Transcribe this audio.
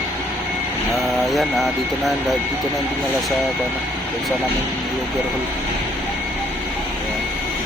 Yan, dito na yung dinala sa ano, kung saan namin i-overhaul. Ayan.